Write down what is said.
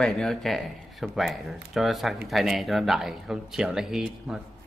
Vẻ nữa kệ, sao vẻ rồi cho sang thầy này cho nó đại, không chiều lại hít mất.